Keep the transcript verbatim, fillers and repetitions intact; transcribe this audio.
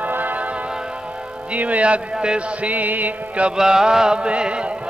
जिवें अग ते सीख कबाब।